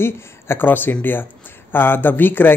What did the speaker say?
Across India. The weak rank.